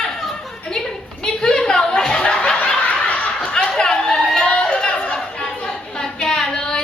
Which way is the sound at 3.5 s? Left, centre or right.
Centre.